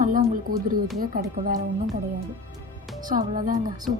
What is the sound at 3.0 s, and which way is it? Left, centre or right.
Speech, right.